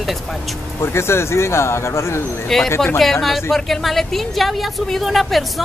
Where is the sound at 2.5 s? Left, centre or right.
Centre.